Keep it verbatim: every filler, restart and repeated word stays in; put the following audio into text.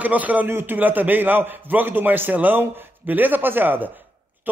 Nosso canal no YouTube lá também, lá, o vlog do Marcelão. Beleza, rapaziada?